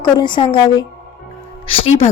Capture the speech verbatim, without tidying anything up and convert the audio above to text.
करून सांगावे. श्री.